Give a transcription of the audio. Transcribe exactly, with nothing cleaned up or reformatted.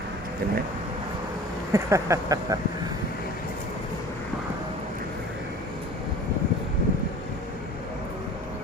เห็นไหม